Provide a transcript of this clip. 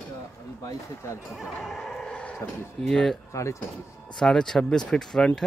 अभी 22 से 4 फुट है, 26, ये 26.5 फीट फ्रंट है।